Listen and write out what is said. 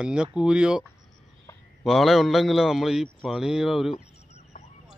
മഞ്ഞക്കൂരിയോ വാള ഉണ്ടെങ്കിലോ നമ്മൾ ഈ പണിയുടെ ഒരു.